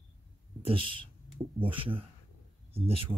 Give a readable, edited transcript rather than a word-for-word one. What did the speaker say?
This washer and this